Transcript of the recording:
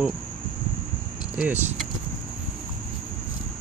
This.